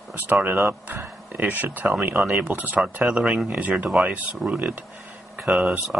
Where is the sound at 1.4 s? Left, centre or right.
Right.